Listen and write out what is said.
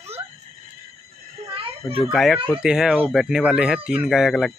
और जो गायक होते हैं वो बैठने वाले हैं, 3 गायक लगते।